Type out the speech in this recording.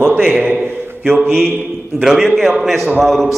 होते हैं, क्योंकि द्रव्य के अपने स्वभाव रूप।